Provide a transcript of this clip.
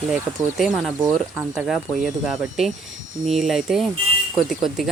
లేకపోతే మన బోర్ అంతగా పోయదు కాబట్టి నీళ్ళైతే కొద్ది కొద్దిగా.